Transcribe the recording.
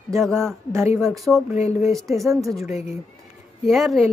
जगह धरी workshop railway station से जुड़ेगी। यह रेल।